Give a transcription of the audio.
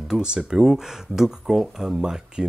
Do CPU do que com a máquina.